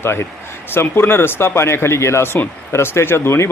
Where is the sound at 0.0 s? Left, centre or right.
Left.